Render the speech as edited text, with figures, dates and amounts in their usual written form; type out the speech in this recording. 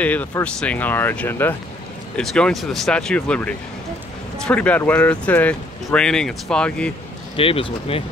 The first thing on our agenda is going to the Statue of Liberty. It's pretty bad weather today. It's raining, it's foggy. Gabe is with me.